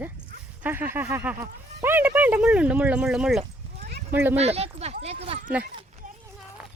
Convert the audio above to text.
ಹಾ ಹಾ ಹಾ ಹಾ ಹಾ ಹಾ. ಪಾಂಡ ಪಾಂಡ, ಮುಳ್ಳುಂಡು, ಮುಳ್ಳು ಮುಳ್ಳು ಮುಳ್ಳು ಮುಳ್ಳು ಮುಳ್ಳು. ನ.